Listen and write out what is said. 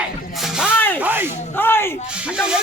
ஏய், ஏய், ஏய்.